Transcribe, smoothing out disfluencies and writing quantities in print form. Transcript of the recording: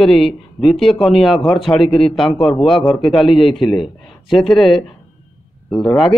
ଦ୍ୱିତୀୟ କନିଆ ଘର ଛାଡ଼ିକରି ତାଙ୍କର ବୁଆ ଘରକେ ଚାଲି ଯାଇଥିଲେ। ସେଥିରେ ରାଗି।